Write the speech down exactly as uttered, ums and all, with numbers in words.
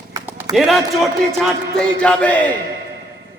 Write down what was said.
এরা চটি ছাড়তেই যাবে।